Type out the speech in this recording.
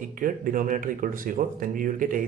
Equate denominator equal to 0, then we will get a.